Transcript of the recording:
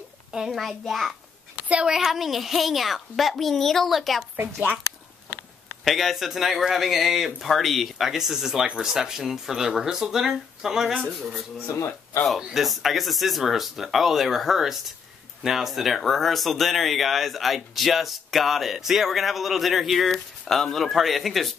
And my dad. So we're having a hangout, but we need to look out for Jackie. Hey guys, so tonight we're having a party. I guess this is like reception for the rehearsal dinner? Something like that? This is rehearsal dinner. Something like, oh, this, I guess this is rehearsal dinner. Oh, they rehearsed. Now it's the dinner. Rehearsal dinner, you guys. I just got it. So yeah, we're gonna have a little dinner here, little party. I think there's